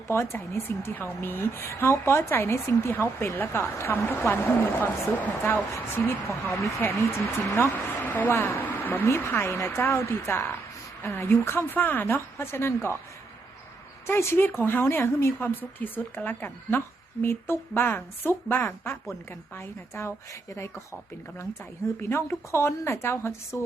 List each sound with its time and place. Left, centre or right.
0.1 s a woman's voice: left
5.5 s a woman's voice: left
14.1 s a woman's voice: left
22.1 s a woman's voice: left